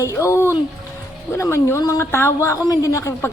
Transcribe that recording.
Ayun. Huwag naman yun, mga tawa. Ako hindi nakipag.